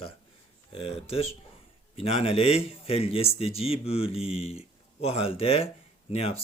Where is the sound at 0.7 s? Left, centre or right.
Left.